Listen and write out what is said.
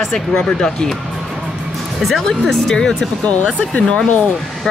Classic rubber ducky. Is that like the stereotypical, that's like the normal